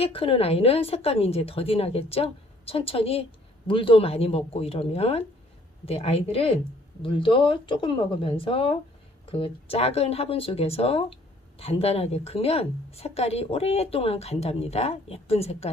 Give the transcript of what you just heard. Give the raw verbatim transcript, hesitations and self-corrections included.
크는 아이는 색감이 이제 더디 나겠죠? 천천히 물도 많이 먹고 이러면. 근데 아이들은 물도 조금 먹으면서 그 작은 화분 속에서 단단하게 크면 색깔이 오랫동안 간답니다. 예쁜 색깔.